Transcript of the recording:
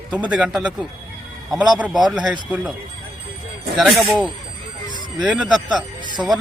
9 గంటలకు అమలాపురం బారుల హై స్కూల్లో జరగబో వేణుదత్త సువర్ణ.